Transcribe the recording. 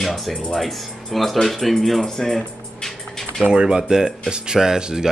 You know what I'm saying? Lights. So when I start streaming, you know what I'm saying? Don't worry about that. That's trash. Just got